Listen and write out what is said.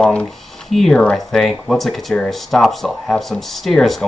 Along here, I think, once the container stops, they'll have some stairs going.